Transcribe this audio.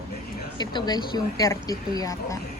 Ito guys, yung 32 yata.